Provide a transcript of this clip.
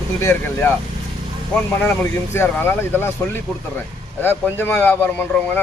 கொடுத்துக்கிட்டே இருக்கேன் இல்லையா? ஃபோன் பண்ணால் நம்மளுக்கு இம்சியாக இருக்கும். அதனால் இதெல்லாம் சொல்லி கொடுத்துட்றேன். அதாவது கொஞ்சமாக வியாபாரம் பண்ணுறவங்கன்னா.